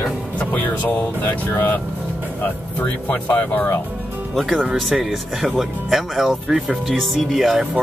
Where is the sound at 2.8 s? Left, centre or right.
Left.